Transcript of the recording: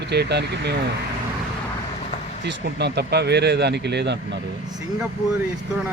చేయడానికి మేము తీసుకుంటున్నాం తప్ప వేరే దానికి లేదంటున్నారు. సింగపూర్ ఇస్తున్న.